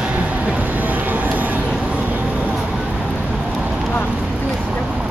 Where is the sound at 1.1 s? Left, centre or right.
Right.